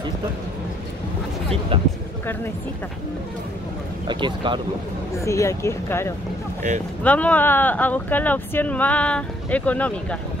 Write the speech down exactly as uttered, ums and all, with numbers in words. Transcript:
Cita. Cita. Carnecita. Aquí es caro, ¿no? Sí, aquí es caro. Es. Vamos a, a buscar la opción más económica.